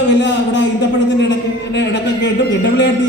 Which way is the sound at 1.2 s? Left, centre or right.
Left.